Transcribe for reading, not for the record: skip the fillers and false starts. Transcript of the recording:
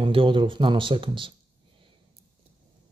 On the order of nanoseconds.